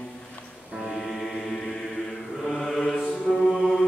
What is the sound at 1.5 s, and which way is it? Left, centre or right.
Chant, centre.